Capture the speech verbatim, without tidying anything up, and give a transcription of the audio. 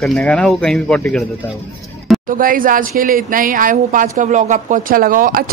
करने का ना, वो कहीं भी पॉटी कर देता है वो। तो गाइज आज के लिए इतना ही। I hope आज का व्लॉग आपको अच्छा लगा हो। अच्छा।